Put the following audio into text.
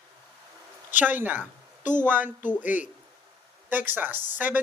China, 2128. Texas,